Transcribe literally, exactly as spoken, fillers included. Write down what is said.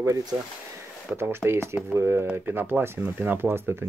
Говорится, потому что есть и в пенопласте, но пенопласт это.